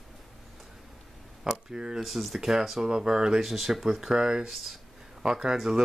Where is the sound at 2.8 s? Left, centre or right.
Centre.